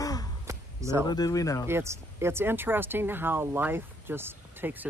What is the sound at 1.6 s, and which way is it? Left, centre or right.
Speech, centre.